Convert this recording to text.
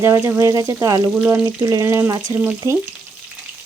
ভাজা ভাজা হয়ে গেছে, তো আলুগুলো আমি তুলে নিলাম মাছের মধ্যেই।